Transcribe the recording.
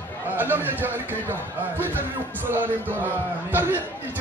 اللهم يجعل كيدهم في تدريب سلالم دورا.